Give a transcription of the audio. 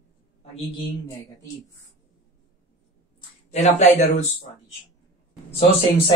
Magiging negative. Then apply the rules for addition. So, same sign.